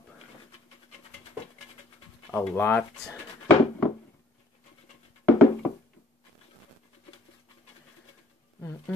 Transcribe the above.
A lot.